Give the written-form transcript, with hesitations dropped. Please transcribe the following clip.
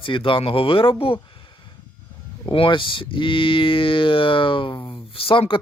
Даного виробу. Ось і сам.